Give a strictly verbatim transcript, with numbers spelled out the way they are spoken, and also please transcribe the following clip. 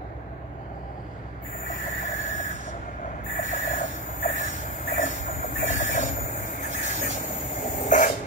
(no speech)